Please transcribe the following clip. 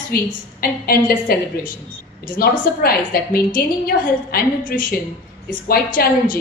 Sweets and endless celebrations. It is not a surprise that maintaining your health and nutrition is quite challenging.